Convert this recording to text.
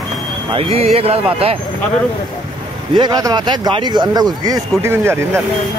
भाई जी ये गलत बात है, ये गलत बात है, गाड़ी अंदर घुस गई, स्कूटी भी नहीं जा रही अंदर।